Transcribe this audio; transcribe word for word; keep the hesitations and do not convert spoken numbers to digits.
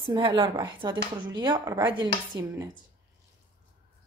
نقسمها على أربعة حيت غادي يخرجوا ليا أربعة ديال المسمنات.